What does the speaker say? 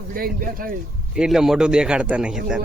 એટલે મોઢું દેખાડતા નહીં અત્યારે.